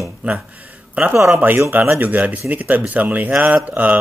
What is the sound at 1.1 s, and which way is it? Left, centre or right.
Speech, right.